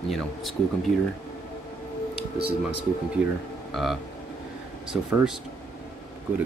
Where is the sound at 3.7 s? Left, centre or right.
Centre.